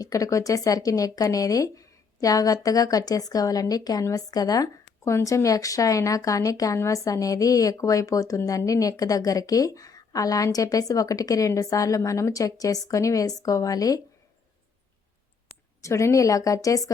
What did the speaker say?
ఇక్కడికి వచ్చేసరికి నెక్ అనేది జాగ్రత్తగా కట్ చేసుకోవాలండి. క్యాన్వాస్ కదా, కొంచెం ఎక్స్ట్రా అయినా కానీ క్యాన్వాస్ అనేది ఎక్కువైపోతుందండి నెక్ దగ్గరికి. అలా అని చెప్పేసి ఒకటికి రెండు సార్లు మనము చెక్ చేసుకొని వేసుకోవాలి. చూడండి, ఇలా కట్ చేసుకుని.